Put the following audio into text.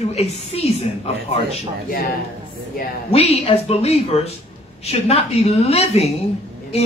Through a season of hardship. Yes. Yes. We as believers should not be living